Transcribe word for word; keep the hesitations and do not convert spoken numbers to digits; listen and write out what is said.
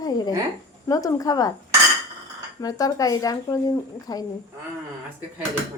হ্যাঁ? নতুন খাবার, মানে তরকারিটা আমি কোনোদিন খাইনি। আহ, আজকে খাই দেখো।